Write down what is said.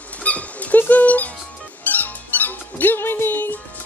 Coucou. Good morning.